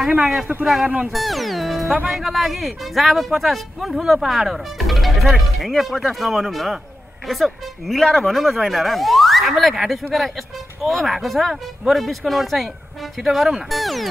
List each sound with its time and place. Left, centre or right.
0.2 s speech: centre
0.8 s speech: right
1.1 s speech: centre